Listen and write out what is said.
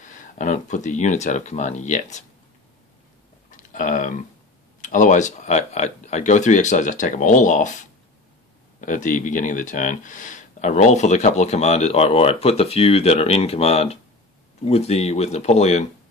I don't put the units out of command yet. Otherwise, I go through the exercise, I take them all off at the beginning of the turn. I roll for the couple of commanders, or I put the few that are in command with Napoleon.